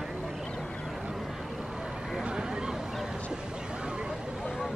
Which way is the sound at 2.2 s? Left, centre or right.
Centre.